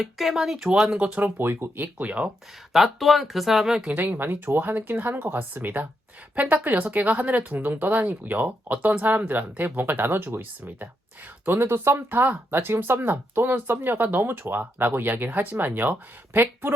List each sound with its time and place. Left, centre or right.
0.0 s speech: centre
0.9 s speech: right
1.2 s speech: right
2.7 s speech: centre
3.9 s speech: right